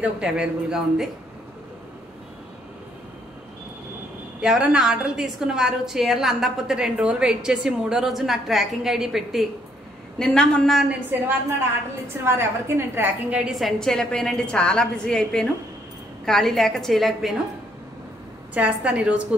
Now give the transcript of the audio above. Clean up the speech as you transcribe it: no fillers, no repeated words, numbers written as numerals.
ఇది ఒకటి అవైలబుల్గా ఉంది. ఎవరన్నా ఆర్డర్లు తీసుకున్న వారు చీరలు అందకపోతే 2 రోజులు వెయిట్ చేసి మూడో రోజు నాకు ట్రాకింగ్ ఐడి పెట్టి, నిన్న మొన్న నేను శనివారం నాడు ఆర్డర్లు ఇచ్చిన వారు ఎవరికి నేను tracking ID send చేయలేకపోయానండి. చాలా బిజీ అయిపోయాను, ఖాళీ లేక చేయలేకపోయాను. చేస్తాను ఈరోజు.